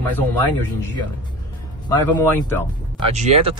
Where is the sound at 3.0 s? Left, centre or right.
Centre.